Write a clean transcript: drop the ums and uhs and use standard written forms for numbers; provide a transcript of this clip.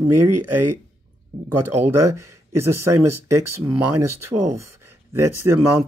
Mary A got older is the same as x minus 12. That's the amount.